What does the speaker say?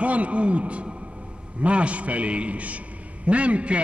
Van út másfelé is. Nem kell.